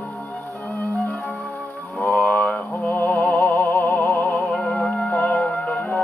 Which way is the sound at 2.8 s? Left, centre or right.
Left.